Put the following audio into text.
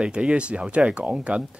幾嘅時候，即係講緊。